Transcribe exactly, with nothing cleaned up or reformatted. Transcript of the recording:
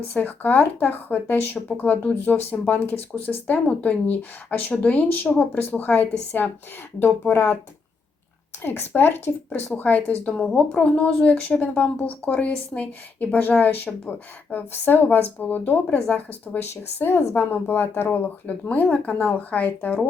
Цих картах те, що покладуть зовсім банківську систему, то ні. А щодо іншого, прислухайтеся до порад експертів, прислухайтесь до мого прогнозу, якщо він вам був корисний. І бажаю, щоб все у вас було добре, захисту вищих сил. З вами була таролог Людмила, канал Хай Таро.